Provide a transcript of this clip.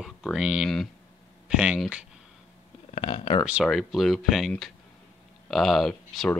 green, pink, or sorry, blue, pink, sort